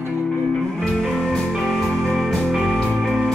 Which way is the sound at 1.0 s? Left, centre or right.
Centre.